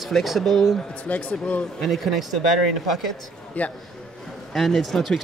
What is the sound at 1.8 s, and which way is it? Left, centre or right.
Speech, centre.